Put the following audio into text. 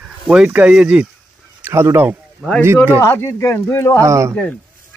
वहीद का ये जीत, हाथ उठाओ। जीत भाई दो गए। लोहा जीत गए, दो लोहा जीत गए।